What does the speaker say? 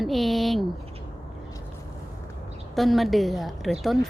เอง ต้นมะเดื่อหรือต้น